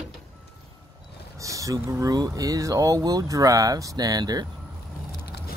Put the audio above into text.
Subaru is all-wheel drive standard.